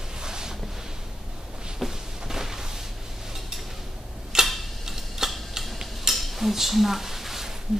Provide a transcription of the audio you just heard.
Толщина.